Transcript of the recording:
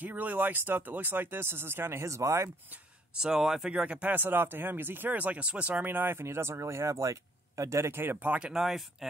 He really likes stuff that looks like this. This is kind of his vibe. So I figure I could pass it off to him because he carries like a Swiss Army knife and he doesn't really have like a dedicated pocket knife.